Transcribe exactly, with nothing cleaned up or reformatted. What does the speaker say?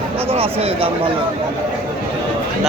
বাজার আছে, দাম ভালো।